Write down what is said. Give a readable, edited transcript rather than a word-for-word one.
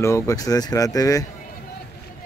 लोगों को एक्सरसाइज कराते हुए।